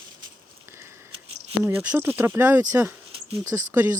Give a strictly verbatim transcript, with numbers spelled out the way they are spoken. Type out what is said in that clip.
Ну, якщо тут трапляються, ну, це, скоріш.